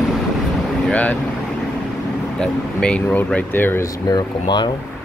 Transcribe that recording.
You're at that main road right there is Miracle Mile.